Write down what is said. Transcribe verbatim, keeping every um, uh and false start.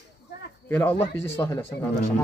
Belə Allah bizi islah eləsin, qardaşım.